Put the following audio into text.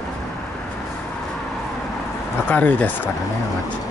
明るいですからね、街。